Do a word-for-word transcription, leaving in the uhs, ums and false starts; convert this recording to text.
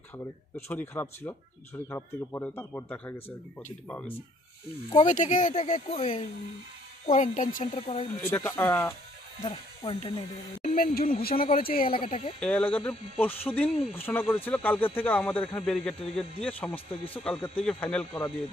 করে তো শরীর খারাপ ছিল, শরীর খারাপ থেকে পরে তারপর দেখা গেছে আর কি পজিটিভ পাওয়া গেছে। কবে থেকে এটাকে কোয়ারেন্টাইন সেন্টার করা? এটা কা- আহ, দাঁড়া, কোয়ারেন্টাইন কন্টেনমেন্ট জোন ঘোষণা করেছে এই এলাকাটাকে। এই এলাকাটা পরশু দিন ঘোষণা করেছিল, কালকে থেকে আমাদের এখানে ব্যারিকেড ট্যারিকেড দিয়ে সমস্ত কিছু কালকে থেকে ফাইনাল করা দিয়ে।